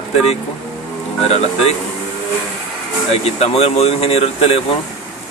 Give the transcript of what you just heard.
Asterisco, numeral asterisco. Aquí estamos en el modo ingeniero del teléfono.